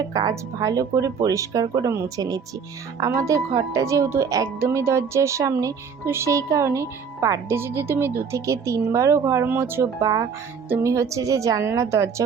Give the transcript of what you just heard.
কাজ ভালো করে পরিষ্কার করে মুছে নিচ্ছি। আমাদের ঘরটা যেহেতু একদমই দরজার সামনে, তো সেই কারণে পার ডে যদি তুমি 2 থেকে 3 বারও ঘর মোছো বা তুমি হচ্ছে যে জানলা দরজা।